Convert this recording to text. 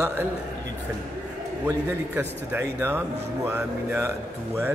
للفن، ولذلك استدعينا مجموعة من الدول.